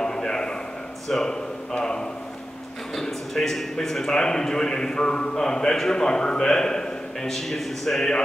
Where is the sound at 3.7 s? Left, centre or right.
Centre.